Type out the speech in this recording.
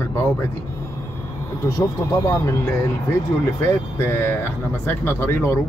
البوابة دي. انتوا شفتوا طبعا الفيديو اللي فات، إحنا مسكنا طريق العروبة.